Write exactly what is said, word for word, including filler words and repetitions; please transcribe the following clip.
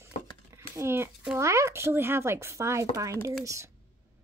And, well, I actually have like five binders.